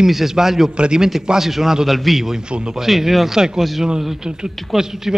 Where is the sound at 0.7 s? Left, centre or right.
Right.